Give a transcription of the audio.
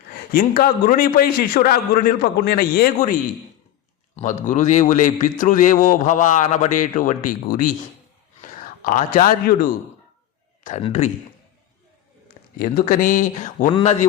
ఇంకా గురునిపై శిష్యుడా గురు నిల్పకుండిన ఏ గురి? మద్గురుదేవులే పితృదేవో భవ అనబడేటువంటి గురి. ఆచార్యుడు తండ్రి. ఎందుకని? ఉన్నది.